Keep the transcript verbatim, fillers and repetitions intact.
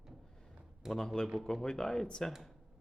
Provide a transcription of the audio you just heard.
Вона глибоко гойдається.